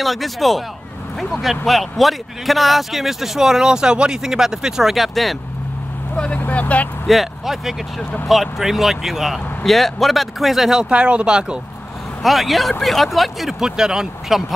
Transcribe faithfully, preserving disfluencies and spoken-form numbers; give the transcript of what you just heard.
Like this for? Well. People get well. What do you, can I ask you, Mister Schwarten, also, what do you think about the Fitzroy Gap Dam? What do I think about that? Yeah. I think it's just a pipe dream like you are. Yeah. What about the Queensland Health payroll debacle? Uh, yeah, I'd, be, I'd like you to put that on some